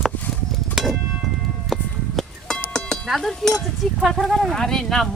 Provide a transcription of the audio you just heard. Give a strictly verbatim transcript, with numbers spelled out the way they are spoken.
দাদুর কি হচ্ছে? চিক খড়খড় করে না? আরে না।